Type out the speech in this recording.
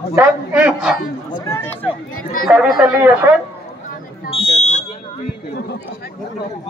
10 each. Service ಅಲ್ಲಿ ಯಶವಂತ್.